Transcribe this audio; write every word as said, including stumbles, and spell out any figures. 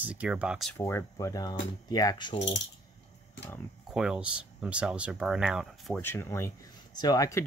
This is a gearbox for it, but um, the actual um, coils themselves are burnt out, unfortunately. So I could